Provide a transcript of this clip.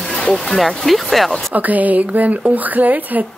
Op naar het vliegveld. Oké, ik ben omgekleed. Het